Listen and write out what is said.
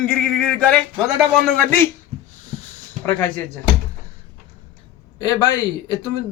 গির গির গির করে, দরজাটা বন্ধ কর দি। পরে খাইছি আচ্ছা। এ ভাই, এ তুমি।